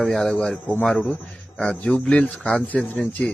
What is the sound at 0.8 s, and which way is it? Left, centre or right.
A man's voice, centre.